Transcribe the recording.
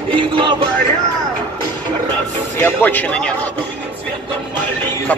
И обочины нет, что.